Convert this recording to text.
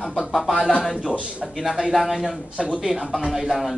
Ang pagpapala ng Diyos at kinakailangan niyang sagutin ang pangangailangan.